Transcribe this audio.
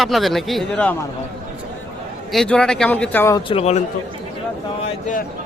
আপনাদের নাকি? এই জোড়া আমার ভাই। এই জোড়াটা কেমন কি চাওয়া হচ্ছিল বলেন তো? চাওয়া হয়েছে।